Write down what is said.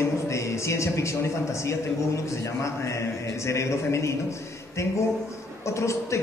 De ciencia ficción y fantasía. Tengo uno que se llama El cerebro femenino. Tengo otros textos.